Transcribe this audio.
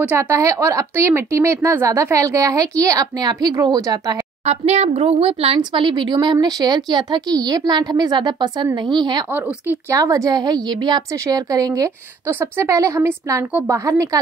हो जाता है और अब तो ये मिट्टी में इतना ज़्यादा फैल गया है कि ये अपने आप ही ग्रो हो जाता है। अपने आप ग्रो हुए प्लांट्स वाली वीडियो में हमने शेयर किया था कि ये प्लांट हमें ज़्यादा पसंद नहीं है और उसकी क्या वजह है ये भी आपसे शेयर करेंगे। तो सबसे पहले हम इस प्लांट को बाहर निकाल।